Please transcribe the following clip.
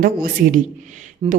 OCD. இந்த